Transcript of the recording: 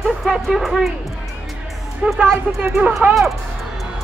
To set you free. He died to give you hope.